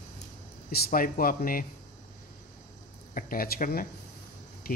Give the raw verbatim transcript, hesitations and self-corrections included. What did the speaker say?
इस पाइप को आपने अटैच करना है। ठीक।